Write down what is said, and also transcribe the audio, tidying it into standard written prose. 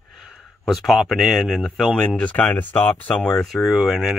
Was popping in, and the filming just kind of stopped somewhere through and ended